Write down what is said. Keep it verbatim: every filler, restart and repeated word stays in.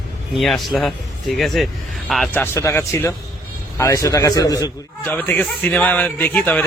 নিয়ে আসলা, ঠিক আছে। আর চারশো টাকা ছিল, আড়াইশো টাকা ছিল, দুশো কুড়ি। যবে থেকে সিনেমা মানে দেখি তবে।